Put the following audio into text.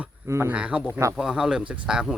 ปัญหาเฮาบ่ฮู้ ครับ เพราะเฮาเริ่มศึกษาฮู้